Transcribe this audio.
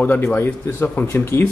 The device, this is a function keys.